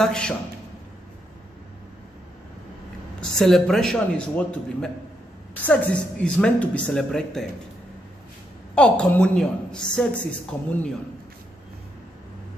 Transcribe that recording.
Transaction. Celebration is what to be meant. Sex is meant to be celebrated. Or communion. Sex is communion.